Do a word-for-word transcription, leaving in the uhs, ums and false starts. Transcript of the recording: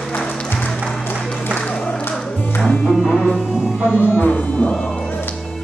완전 노래에 푹 빠지신 것 같습니다.